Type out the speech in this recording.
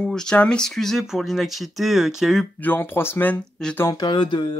Je tiens à m'excuser pour l'inactivité qu'il y a eu durant 3 semaines. J'étais en période